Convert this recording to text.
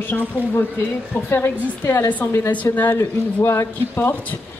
Pour voter, pour faire exister à l'Assemblée nationale une voix qui porte.